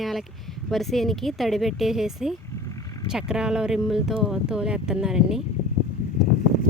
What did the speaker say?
నేలకి వరిసేనికి తడి పెట్టేసేసి చక్రాల రిమ్ములతో తోలేస్తున్నారండి.